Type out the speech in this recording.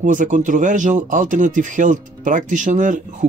Was a controversial alternative health practitioner who